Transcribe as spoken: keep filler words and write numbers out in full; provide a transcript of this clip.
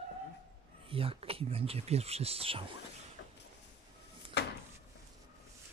Jaki będzie pierwszy strzał?